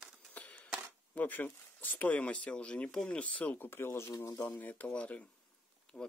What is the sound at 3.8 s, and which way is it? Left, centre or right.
Speech, left.